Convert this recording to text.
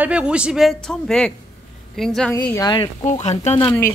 850에 1100. 굉장히 얇고 간단합니다.